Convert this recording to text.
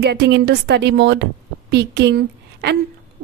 Getting into study mode, peaking, and